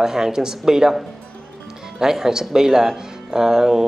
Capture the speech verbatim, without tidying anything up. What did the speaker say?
Hàng trên Shopee đâu. Đấy, hàng Shopee là à,